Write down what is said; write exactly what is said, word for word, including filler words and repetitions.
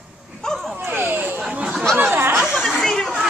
Hey. I want to see who.